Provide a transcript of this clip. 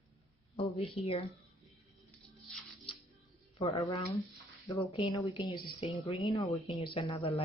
Over here for around the volcano, we can use the same green, or we can use another.